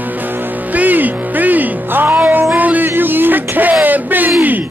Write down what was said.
Be all you can be.